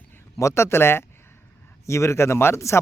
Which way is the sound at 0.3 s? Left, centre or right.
Left.